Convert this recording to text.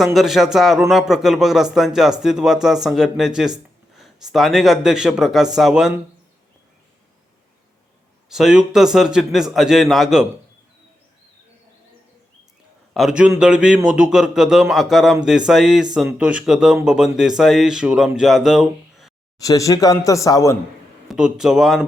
संघर्षाचा, अरुणा प्रकल्पग्रस्तांच्या अस्तित्वाचा संघटनेचे स्थानिक अध्यक्ष प्रकाश सावंत, संयुक्त सरचिटणीस अजय नागब, अर्जुन दळवी, मधुकर कदम, आकाराम देसाई, संतोष कदम, बबन देसाई, शिवराम जाधव, शशिकांत सावंत, संतोष चव्हाण.